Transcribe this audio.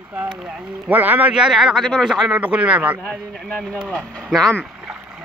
والعمل جاري على قدم وساق، علم بكل ما يفعل. هذه نعمة من الله. نعم.